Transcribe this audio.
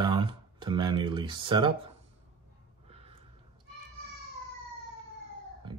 Down to manually set up.